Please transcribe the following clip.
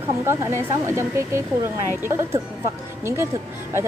Không có khả năng sống ở trong cái khu rừng này, chỉ có thực vật, những cái loại.